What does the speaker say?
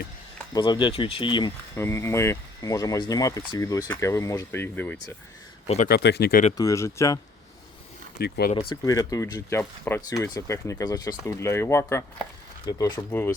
Бо завдячуючи їм, ми можемо знімати ці відосики, а ви можете їх дивитися. Отака техніка рятує життя. І квадроцикли рятують життя. Працює ця техніка зачасту для евака, для того, щоб вивезти.